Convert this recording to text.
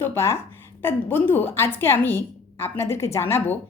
তা বন্ধু, আজকে আমি আপনাদেরকে জানাবো।